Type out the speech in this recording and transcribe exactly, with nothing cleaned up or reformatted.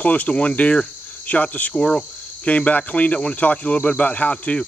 Close to one deer, shot the squirrel, came back, cleaned it. I want to talk to you a little bit about how to